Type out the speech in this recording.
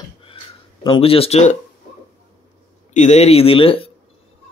നമുക്ക് ജസ്റ്റ് ഇതേ രീതിയിൽ.